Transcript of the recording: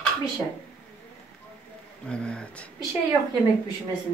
Bir şey. Evet. Bir şey yok yemek pişirmesinde.